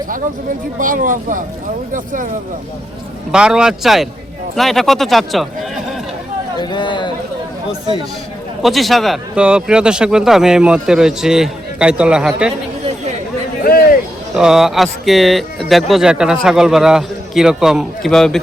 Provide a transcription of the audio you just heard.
ছাগল তো বলছি 12,000 আর ওইটা 4,000। 12 আর 4। না, এটা কত চাচ্ছ? 25,000। তো প্রিয় দর্শক বন্ধু, আমি এই মুহূর্তে রয়েছি কাইতলা হাটে। তো আজকে দেখবো যে একটা ছাগল ভাড়া কীরকম, কীভাবে।